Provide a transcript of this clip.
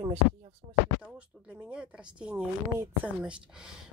Я в смысле того, что для меня это растение имеет ценность.